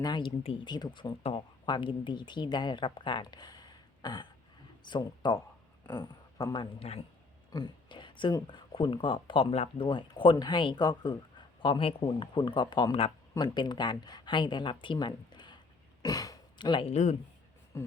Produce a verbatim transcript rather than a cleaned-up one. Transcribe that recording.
น่ายินดีที่ถูกส่งต่อ ความยินดีที่ได้รับการ อ่า ส่งต่อเออประมาณนั้นอืมซึ่งคุณก็พร้อมรับด้วย คนให้ก็คือพร้อมให้คุณ คุณก็พร้อมรับ มันเป็นการให้ได้รับที่มัน ไหลลื่น